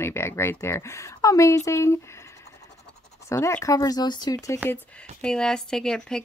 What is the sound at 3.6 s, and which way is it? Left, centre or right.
Speech, left.